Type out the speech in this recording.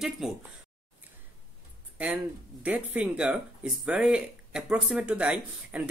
More. And that finger is very approximate to the eye, and.